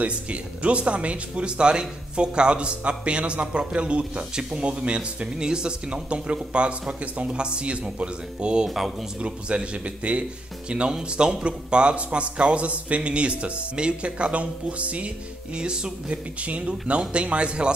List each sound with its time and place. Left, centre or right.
0.0 s speech: right
4.4 s speech: centre
8.6 s speech: centre
9.2 s speech: right
15.5 s speech: right
16.3 s speech: right